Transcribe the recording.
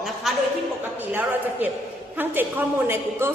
นะคะ โดยที่ปกติแล้วเราจะเก็บทั้ง 7 ข้อมูลใน Google